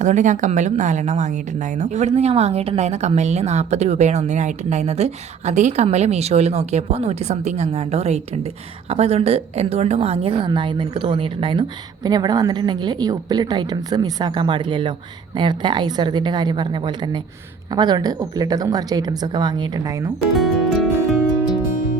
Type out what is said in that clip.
അതുകൊണ്ട് ഞാൻ കമ്മലും 4 എണ്ണം വാങ്ങിയിട്ടുണ്ടായിരുന്നു. ഇവിടുന്ന് ഞാൻ വാങ്ങിയിട്ടുണ്ടായിരുന്ന കമ്മലിന് 40 രൂപയാണ് ഒന്നിനായിട്ടുണ്ടായിരുന്നത്. അതേ കമ്മൽ മീഷോയിൽ നോക്കിയപ്പോൾ 100 സംതിങ് അങ്ങാണ്ടോ റേറ്റ് ഉണ്ട്. അപ്പോൾ അതുകൊണ്ട് എന്തുകൊണ്ടും വാങ്ങിയത് നന്നായെന്ന് എനിക്ക് തോന്നിയിട്ടുണ്ടായിരുന്നു. പിന്നെ ഇവിടെ വന്നിട്ടുണ്ടെങ്കിൽ ഈ ഉപ്പിലിട്ട ഐറ്റംസ് മിസ്സാക്കാൻ പാടില്ലല്ലോ, നേരത്തെ ഐശ്വര്യത്തിന്റെ കാര്യം പറഞ്ഞ പോലെ തന്നെ. അപ്പോൾ അതുകൊണ്ട് ഉപ്പിലിട്ടതും കുറച്ച് ഐറ്റംസൊക്കെ വാങ്ങിയിട്ടുണ്ടായിരുന്നു.